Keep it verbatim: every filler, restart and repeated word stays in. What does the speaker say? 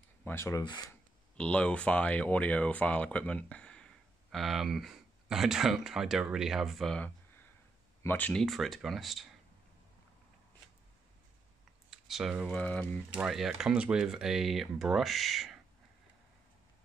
My sort of lo-fi audiophile equipment. Um, I don't, I don't really have uh, much need for it, to be honest. So, um, right, yeah, it comes with a brush.